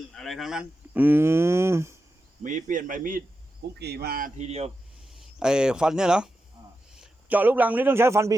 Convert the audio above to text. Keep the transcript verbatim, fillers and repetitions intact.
อะไรทั้งนั้น อืม มีเปลี่ยนใบมีดคุกกี่มาทีเดียว ไอ้ฟันเนี่ยเหรอ เจาะลูกรังนี่ต้องใช้ฟัน